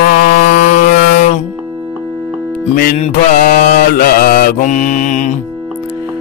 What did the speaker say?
மென்பாலாகும்.